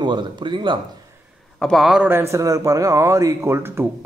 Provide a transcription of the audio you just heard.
வருது. புரியுதுங்களா? அப்போ ஆரோட ஆன்சர் என்ன இருக்கு பாருங்க, R equal to 2.